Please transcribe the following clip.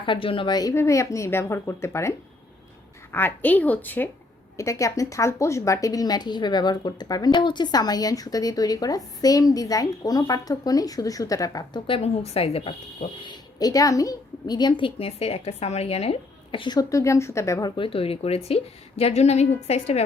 রাখার জন্য বা এইভাবেই আপনি ব্যবহার করতে পারেন। আর এই হচ্ছে, এটাকে আপনি থালপোশ বা টেবিল ম্যাট হিসেবে ব্যবহার করতে পারবেন। এটা হচ্ছে সামারিয়ান সুতা দিয়ে তৈরি করা, সেম ডিজাইন, কোনো পার্থক্য নেই, শুধু সুতাটা পার্থক্য এবং হুক সাইজের পার্থক্য। এটা আমি মিডিয়াম থিকনেসের একটা সামারিয়ানের 170 গ্রাম সুতা ব্যবহার করে তৈরি করেছি, যার জন্য আমি হুক সাইজটা